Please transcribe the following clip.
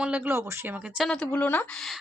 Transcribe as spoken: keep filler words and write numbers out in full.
লাগলো অবশ্যই আমাকে জানাতে ভুলো না।